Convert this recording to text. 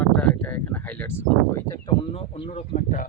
এটা এখানে হাইলাইটস হলো। তো এটা একটা অন্যরকম একটা।